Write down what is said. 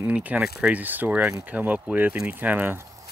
Any kind of crazy story I can come up with, any kind of